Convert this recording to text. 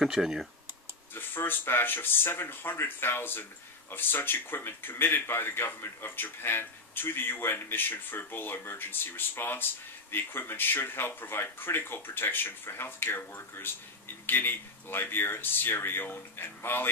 Continue. The first batch of 700,000 of such equipment committed by the government of Japan to the UN mission for Ebola emergency response. The equipment should help provide critical protection for healthcare workers in Guinea, Liberia, Sierra Leone, and Mali.